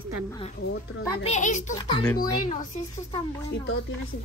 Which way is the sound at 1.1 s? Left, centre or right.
Left.